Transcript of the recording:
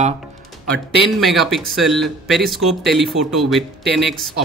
A 10 megapixel periscope telephoto with 10x